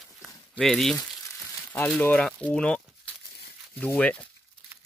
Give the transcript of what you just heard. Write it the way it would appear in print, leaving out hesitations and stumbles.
Vedi? Allora, 1, 2,